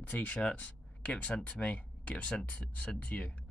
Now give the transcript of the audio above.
T-shirts, get them sent to me, get them sent to you.